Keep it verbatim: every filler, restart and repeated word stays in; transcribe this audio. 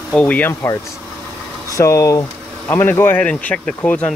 O E M parts. So I'm gonna go ahead and check the codes on